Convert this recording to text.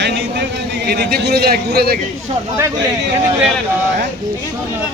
এদিক দিয়ে ঘুরে যায়, ঘুরে যায়।